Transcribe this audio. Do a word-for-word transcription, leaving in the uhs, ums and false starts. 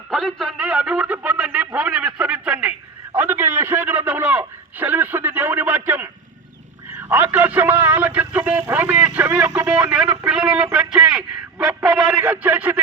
ఫలించండి, అభివృద్ధి పొందండి, భూమిని విస్తరించండి. అందుకే యెషయా గ్రంథంలో సెలవిస్తుంది దేవుని వాక్యం, ఆకాశమా ఆలకించుము, భూమి చెవి యొగ్గుము, నేను పిల్లలను పెంచి గొప్పవారిగా చేసి.